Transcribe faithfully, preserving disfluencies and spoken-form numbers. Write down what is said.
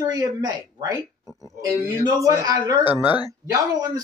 Three in May, right? And you know what I learned? In May? Y'all don't understand.